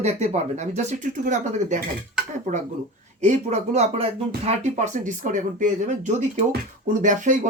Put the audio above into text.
দেখতে পারবেন। আমি জাস্ট একটু একটু করে আপনাদেরকে দেখাই। হ্যাঁ, প্রোডাক্টগুলো, এই প্রোডাক্টগুলো আপনারা একদম 30% ডিসকাউন্ট এখন পেয়ে যাবেন। যদি কেউ কোনো ব্যবসায়ী।